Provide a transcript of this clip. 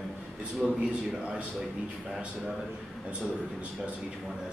It's a little easier to isolate each facet of it, and so that we can discuss each one as